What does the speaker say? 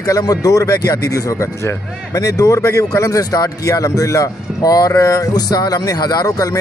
कलम वो 2 रुपए की आती थी उस वक्त। मैंने 2 रुपए की वो कलम से स्टार्ट किया अल्हम्दुलिल्लाह, और उस साल हमने हज़ारों कलमें।